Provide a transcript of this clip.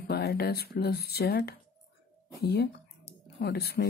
Y dash plus Z ये, और इसमें।